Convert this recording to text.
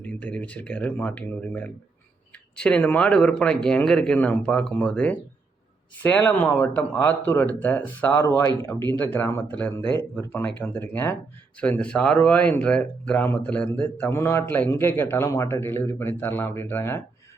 அப்படின்னு தெரிவிச்சிருக்காரு மாட்டின் உரிமையாளர். சரி, இந்த மாடு விற்பனைக்கு எங்கே இருக்குதுன்னு நம்ம பார்க்கும்போது சேலம் மாவட்டம் ஆத்தூர் அடுத்த சார்வாய் அப்படின்ற கிராமத்திலேருந்து விற்பனைக்கு வந்துருங்க. ஸோ இந்த சார்வாய் என்ற கிராமத்திலேருந்து தமிழ்நாட்டில் எங்கே கேட்டாலும் மாட்டை டெலிவரி பண்ணி தரலாம் அப்படின்றாங்க.